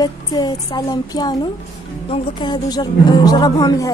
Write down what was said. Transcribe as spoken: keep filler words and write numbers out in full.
تتعلم piano، donc دوكا هادو جرب جربهم لها.